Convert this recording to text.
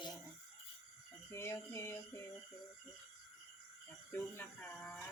โอเค โอเค โอเค โอเค โอเค อยากจุ๊บนะคะ